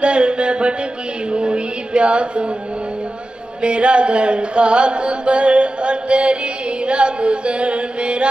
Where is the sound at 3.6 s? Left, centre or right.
Right.